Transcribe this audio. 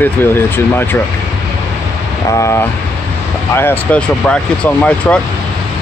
Fifth wheel hitch in my truck. I have special brackets on my truck.